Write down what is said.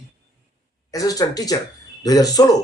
Assistant teacher 2016।